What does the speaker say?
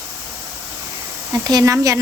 เทน้ำยา